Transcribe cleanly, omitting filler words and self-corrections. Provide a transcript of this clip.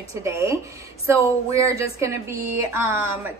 Today. So we're just gonna be